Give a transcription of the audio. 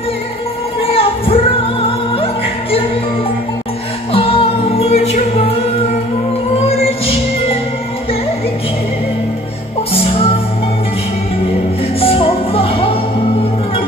Bir yaprak gibi avucumun içindeki o sanki sonbahar.